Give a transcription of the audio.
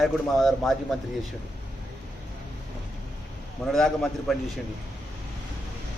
నాయకుడు మా దగ్గర మాజీ మంత్రి చేసిండు, మొన్నటిదాకా మంత్రి పనిచేసిండు.